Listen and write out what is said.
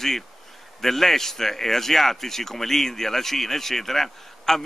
Dell'est e asiatici come l'India, la Cina, eccetera,